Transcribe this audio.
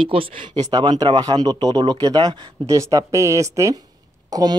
Estaban trabajando todo lo que da. Destapé este. Como